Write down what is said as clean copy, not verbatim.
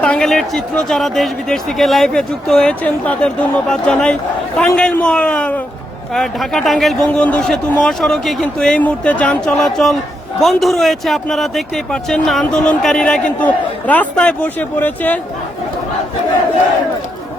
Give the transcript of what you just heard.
টাঙ্গাইলের চিত্র, যারা দেশ বিদেশ থেকে লাইভে যুক্ত হয়েছেন তাদের ধন্যবাদ জানাই। ঢাকা টাঙ্গাইল বঙ্গবন্ধু সেতু মহাসড়কে কিন্তু এই মুহূর্তে যান চলাচল বন্ধ রয়েছে, আপনারা দেখতেই পাচ্ছেন। আন্দোলনকারীরা কিন্তু রাস্তায় বসে পড়েছে।